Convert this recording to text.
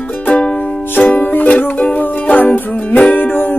ฉันไม่รู้ว่าวันพรุ่งนี้ดวง